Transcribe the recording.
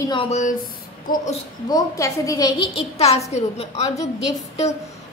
Nobles को वो कैसे दी जाएगी, इक्तास के रूप में। और जो गिफ्ट